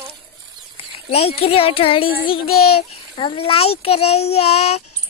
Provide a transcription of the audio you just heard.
Like करियो थोड़ी सी देर, हम लाइक कर रही है।